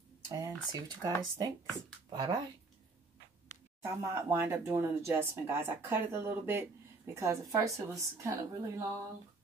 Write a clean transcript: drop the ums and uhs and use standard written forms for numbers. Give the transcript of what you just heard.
And see what you guys think. Bye-bye. I might wind up doing an adjustment, guys. I cut it a little bit because at first it was kind of really long.